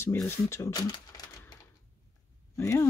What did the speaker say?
Cm snittoven til mig. Og jeg